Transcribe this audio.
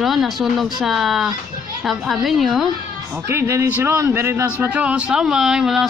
Nasunog sa Taft Avenue. Okay, Dennis Ron, Veritas Patrol, standby mula.